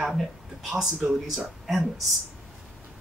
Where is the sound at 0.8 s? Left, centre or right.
Centre.